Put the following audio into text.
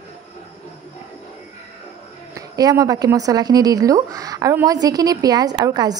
এয়া মই বাকী মছলাখিনি দি দিলোঁ আৰু মই যিখিনি পিঁয়াজ আৰু কাজু।